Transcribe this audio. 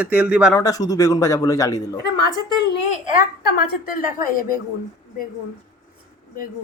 তেল দিয়ে বানানোটা শুধু বেগুন ভাজা বলে জ্বালিয়ে দিল। এটা মাছের তেল নেই, একটা মাছের তেল দেখো, এই যে বেগুন বেগুন বেগুন।